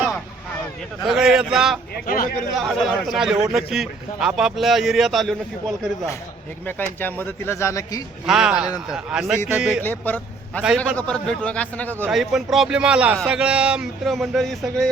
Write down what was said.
सगळे याचा फोन करीत जा, अडचण आले हो नक्की आपापल्या एरियात आलो नक्की कॉल करीत जा. एकमेकांच्या मदतीला जा नक्की. आल्यानंतर जसे इथं भेटले परत असं नका करू, परत भेटू नका, असं नका करू. काही पण प्रॉब्लेम आला, सगळ्या मित्रमंडळी सगळे.